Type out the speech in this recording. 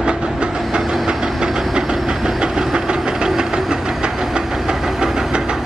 (no speech)